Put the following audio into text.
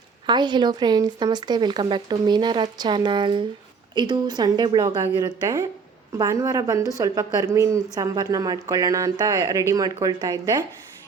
Hi, hello friends, ನಮಸ್ತೆ. Welcome back to Meena Raj channel. ಇದು Sunday blog ಆಗಿರುತ್ತೆ. ಭಾನುವಾರ ಬಂದು ಸ್ವಲ್ಪ ಕರ್ಮೀನ್ ಸಾಂಬಾರನ್ನ ಮಾಡ್ಕೊಳ್ಳೋಣ ಅಂತ ರೆಡಿ ಮಾಡ್ಕೊಳ್ತಾ ಇದ್ದೆ.